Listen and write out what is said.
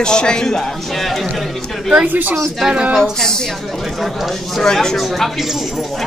Shane. Break your shield's better. Torrential.